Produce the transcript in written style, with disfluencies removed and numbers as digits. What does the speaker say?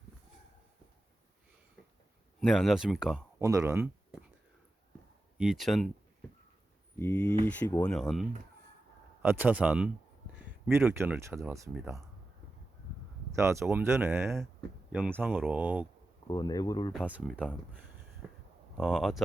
네, 안녕하십니까. 오늘은 2025년 아차산 미륵전을 찾아왔습니다. 자, 조금 전에 영상으로 그 내부를 봤습니다. 아차.